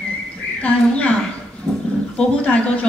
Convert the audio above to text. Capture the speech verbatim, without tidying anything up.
大孔啊，寶寶大個咗。